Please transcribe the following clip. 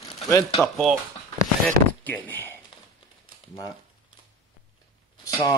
Vänta på hetkeni. Mä saan.